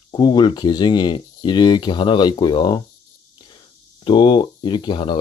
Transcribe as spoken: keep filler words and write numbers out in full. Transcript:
구글 계정이 이렇게 하나가 있고요. 또 이렇게 하나가.